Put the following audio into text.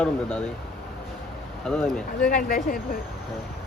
ഉണ്ട് കേട്ടോ. അത് തന്നെ. അത് കണ്ടേഷൻ.